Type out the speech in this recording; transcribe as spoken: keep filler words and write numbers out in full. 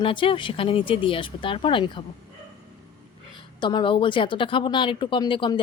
আছে, সেখানে নিচে দিয়ে আসবো, তারপর আমি খাবো। তো আমার বাবু বলছে এতটা খাবো না, আর একটু কম দিয়ে কম দিয়ে।